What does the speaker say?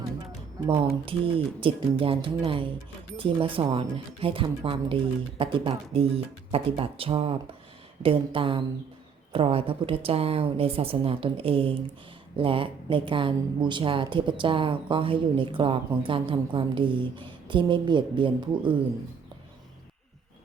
มองที่จิตวิญญาณข้างในที่มาสอนให้ทำความดี ปฏิบัติดี ปฏิบัติชอบ เดินตามรอยพระพุทธเจ้าในศาสนาตนเอง และในการบูชาเทพเจ้าก็ให้อยู่ในกรอบของการทำความดีที่ไม่เบียดเบียนผู้อื่น